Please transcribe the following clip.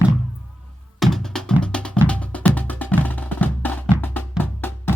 (no speech)